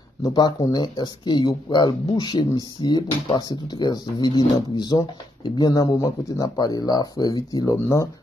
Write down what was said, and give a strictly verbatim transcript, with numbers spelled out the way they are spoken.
Nou pa konnen èske yo pral bouche misye pou l pase tout rès vi li nan prizon. Ebyen, nan moman kote n ap pale la, frè Vitelòm nan.